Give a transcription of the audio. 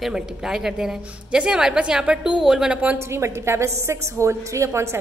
फिर मल्टीप्लाई कर देना है। जैसे हमारे पास यहाँ पर 2 whole 1/3 multiply by 6 whole 3/7।